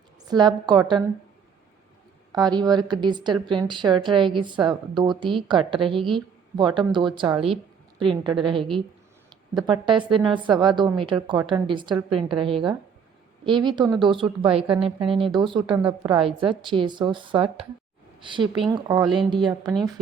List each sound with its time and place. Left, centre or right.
0.3 s speech: centre
2.3 s a woman's voice: centre
19.5 s speech: centre